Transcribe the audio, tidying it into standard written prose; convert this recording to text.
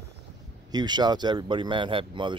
Huge shout out to everybody, man. Happy Mother's